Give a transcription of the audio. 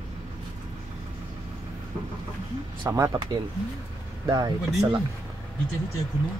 สามารถปรับเปลี่ยน ได้อิสระ ดีใจที่เจอคุณนะ